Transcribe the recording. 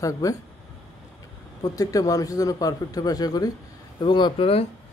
থাকবে, প্রত্যেকটা মানুষের জন্য পারফেক্ট হবে আশা করি। এবং আপনারা